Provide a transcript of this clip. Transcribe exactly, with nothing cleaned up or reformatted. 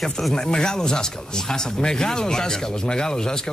Και αυτός με, μεγάλος δάσκαλος. Τον χάσαμε. Μεγάλος δάσκαλος, μεγάλος δάσκαλος.